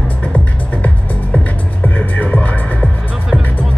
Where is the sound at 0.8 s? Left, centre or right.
Left.